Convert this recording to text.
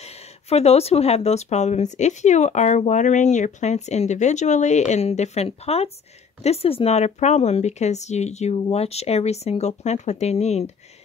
For those who have those problems, if you are watering your plants individually in different pots, this is not a problem because you watch every single plant what they need.